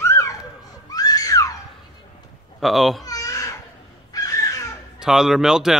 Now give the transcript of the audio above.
Uh-oh. Toddler meltdown.